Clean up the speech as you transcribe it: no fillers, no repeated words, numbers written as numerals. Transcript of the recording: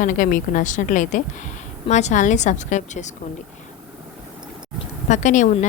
కనుక మీకు నచ్చినట్లయితే మా ఛానల్ని సబ్స్క్రైబ్ చేసుకోండి. పక్కనే ఉన్న